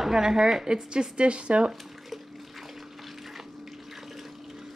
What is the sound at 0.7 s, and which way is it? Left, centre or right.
Speech, right.